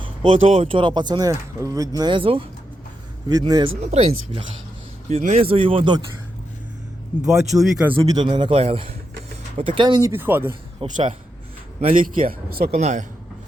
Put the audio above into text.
От о, вчора пацани від низу, ну, в принципі, бляха. Від низу і водок. Два чоловіка з обіду не наклеїли. Отаке мені підходить, взагалі. Налегке, все канає.